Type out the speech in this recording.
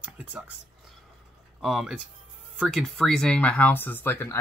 It sucks. It's freaking freezing. My house is like an